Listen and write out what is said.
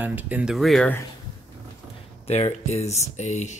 And in the rear, there is a